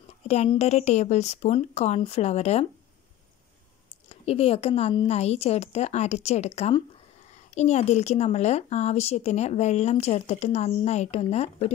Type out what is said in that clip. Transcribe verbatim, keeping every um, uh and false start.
രണ്ടര table spoon cornflour. ഇവയൊക്കെ നന്നായി ചേർത്ത് അരച്ചെടുക്കാം. ഇനി അതിലേക്ക് നമ്മൾ ആവശ്യത്തിന് വെള്ളം ചേർത്തിട്ട് നന്നായിട്ടൊന്ന് ഒരു